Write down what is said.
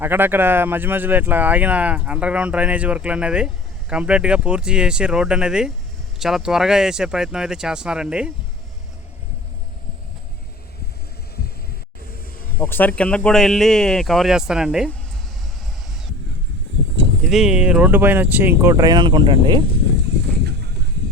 అక్కడక్కడ మధ్య మధ్యలో ఇట్లా ఆగిన under ground drainage వర్క్లు అనేది కంప్లీట్గా పూర్తి చేసి రోడ్డు అనేది చాలా త్వరగా వేసే ప్రయత్నం అయితే చేస్తున్నారండి. ఒకసారి కిందకు కూడా వెళ్ళి కవర్ చేస్తానండి. ఇది రోడ్డు పైన వచ్చి ఇంకో ట్రైన్ అనుకుంటండి.